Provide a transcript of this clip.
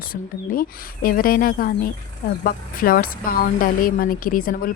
ఉంటుంది. ఎవరైనా కానీ ఫ్లవర్స్ బాగుండాలి, మనకి రీజనబుల్.